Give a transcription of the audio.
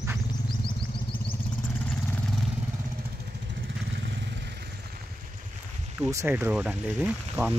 Two side road అండి ఇది. Corner.